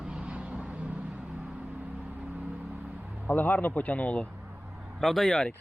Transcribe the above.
Але гарно потягнуло. Правда, Ярік?